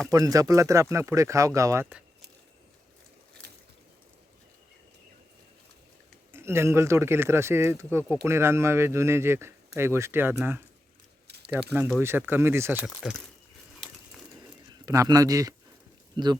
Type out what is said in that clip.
आपण जपला तर आपणाक पुढे खाव गावात. जंगलतोड केली तर असे तुका कोकणी रानमावे जुने जे काही गोष्टी आहेत ना, ते आपणाक भविष्यात कमी दिसा शकतात. पण आपणाक जी जो.